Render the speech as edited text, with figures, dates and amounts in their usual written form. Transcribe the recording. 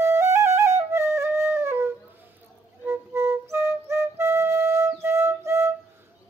(no speech)